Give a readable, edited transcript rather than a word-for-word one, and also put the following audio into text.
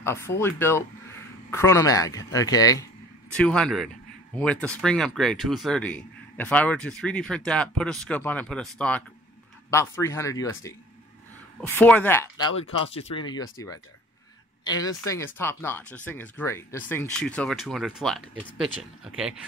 A fully built Kronomag, okay, 200 with the spring upgrade, 230. If I were to 3D print that, put a scope on it, put a stock, about 300 USD. For that, that would cost you 300 USD right there. And this thing is top notch. This thing is great. This thing shoots over 200 flat. It's bitching, okay?